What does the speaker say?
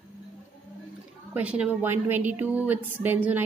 Question number 122, it's benzonitrile.